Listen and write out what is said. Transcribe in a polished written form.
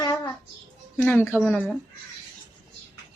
না, আমি খাবো না মা।